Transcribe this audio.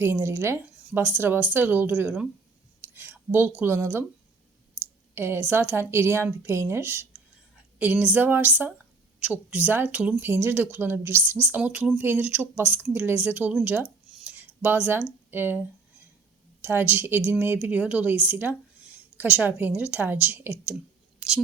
Peyniriyle bastıra bastıra dolduruyorum. Bol kullanalım. Zaten eriyen bir peynir. Elinizde varsa çok güzel tulum peyniri de kullanabilirsiniz. Ama tulum peyniri çok baskın bir lezzet olunca bazen tercih edilmeyebiliyor. Dolayısıyla kaşar peyniri tercih ettim. Şimdi